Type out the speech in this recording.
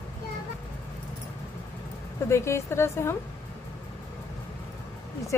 तो देखिए इस तरह से हम इसे